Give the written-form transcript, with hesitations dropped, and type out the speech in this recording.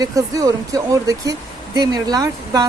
Kazıyorum ki oradaki demirler ben.